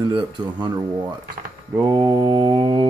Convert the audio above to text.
It up to 100 watts. Go.